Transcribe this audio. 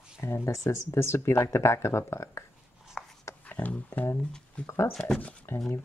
And this would be like the back of a book. And then you close it and you've